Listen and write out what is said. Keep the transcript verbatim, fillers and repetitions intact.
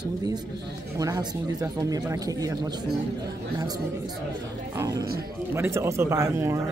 Smoothies. And when I have smoothies, I fill me up, and I can't eat as much food when I have smoothies. Um, I need to also buy more.